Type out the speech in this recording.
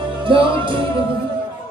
No diggity.